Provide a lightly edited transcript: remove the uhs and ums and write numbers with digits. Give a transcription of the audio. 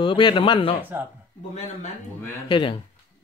อ ไปเฮ็ดน้ำมันเนาะ บ่แม่นน้ำมัน บ่แม่น เฮ็ดหยัง